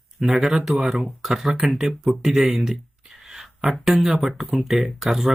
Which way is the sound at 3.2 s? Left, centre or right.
Centre.